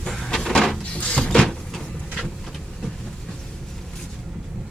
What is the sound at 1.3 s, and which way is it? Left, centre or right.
Vehicle, centre.